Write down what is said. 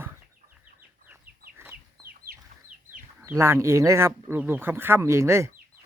ล้างเองเลยครับลูบๆค่ำๆเองเลย